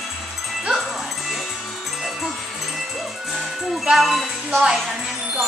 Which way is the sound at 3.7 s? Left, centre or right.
Centre.